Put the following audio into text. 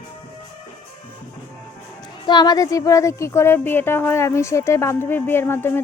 তো আমাদের ত্রিপুরাতে কী করে বিয়েটা হয় আমি সেটাই বান্ধবীর বিয়ের মাধ্যমে।